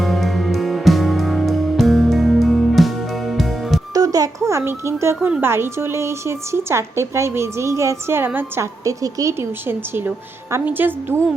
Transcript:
তো দেখো আমি কিন্তু এখন বাড়ি চলে এসেছি, 4টে প্রায় বেজেই গেছে, আর আমার 4টে থেকেই টিউশন ছিল। আমি জাস্ট 2